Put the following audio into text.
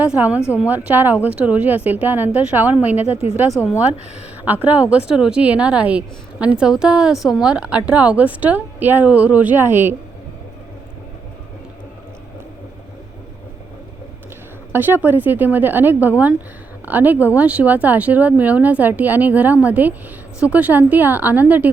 श्रावण सोमवार 4 ऑगस्ट रोजी असेल. त्यानंतर श्रावण महिन्याचा तिसरा सोमवार 11 ऑगस्ट रोजी येणार आहे आणि चौथा सोमवार 18 ऑगस्ट या रोजी आहे. अशा परिस्थितीमध्ये अनेक भगवान शिवाचा आशीर्वाद मिळवण्यासाठी आणि घरामध्ये सुखशांती, आनंद.